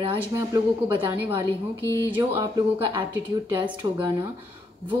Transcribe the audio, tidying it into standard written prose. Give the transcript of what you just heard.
आज मैं आप लोगों को बताने वाली हूँ कि जो आप लोगों का एप्टीट्यूड टेस्ट होगा ना, वो